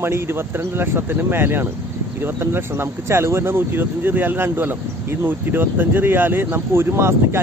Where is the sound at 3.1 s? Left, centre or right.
Right.